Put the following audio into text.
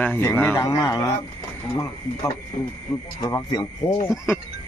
เสียงไม่ดังมากนะ ไปฟังเสียงโพ่